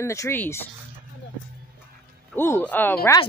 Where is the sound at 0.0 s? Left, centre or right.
Centre.